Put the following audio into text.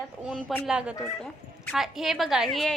ऊन पण लागत होतं. हा, हे बघा, हे.